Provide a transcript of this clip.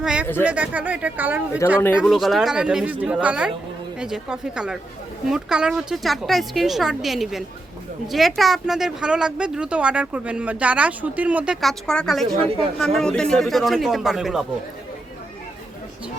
ভাইয়া খুলে দেখালো, এটা কালার হবে এটা হলো navy blue colour, এটা মিষ্টি navy blue colour, এই যে কফি কালার। মোট কালার হচ্ছে চারটা। স্ক্রিনশট দিয়ে নেবেন, যেটা আপনাদের ভালো লাগবে দ্রুত অর্ডার করবেন। যারা সুতির মধ্যে কাজ করা কালেকশন কম দামের মধ্যে নিতে চাচ্ছেন, নিতে পারবেন। আপু।